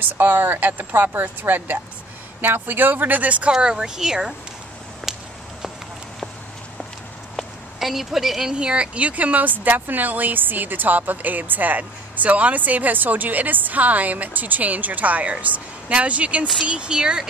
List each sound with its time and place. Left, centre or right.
0.2 s a woman's voice: right
3.5 s speech: centre
5.0 s a sound: centre
7.8 s a woman's voice: centre